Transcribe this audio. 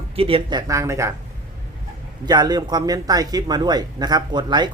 คิดเห็นแตกต่างในกัน อย่าลืมคอมเมนต์ใต้คลิปมาด้วยนะครับ กดไลค์